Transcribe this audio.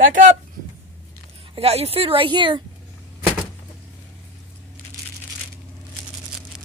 Back up. I got your food right here.